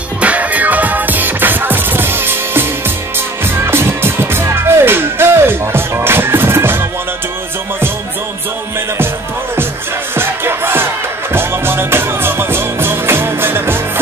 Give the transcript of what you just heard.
Hey, hey. All I wanna do is zoom, zoom, zoom, zoom, and a boom, boom. All I wanna do is zoom, zoom, zoom, zoom, and a boom.